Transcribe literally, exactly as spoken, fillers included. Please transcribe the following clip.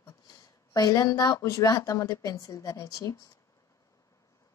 पहिल्यांदा उजव्या हातामध्ये पेन्सिल धरायची.